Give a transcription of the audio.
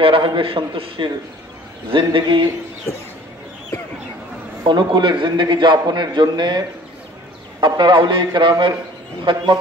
হাবিবের সন্তুষ্টির জিন্দেগি, অনুকূলের জিন্দেগি যাপনের জন্যে আপনার আউলিয়া কেরামের খেদমত।